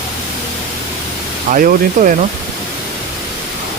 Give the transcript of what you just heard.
Ayaw nito eh, no?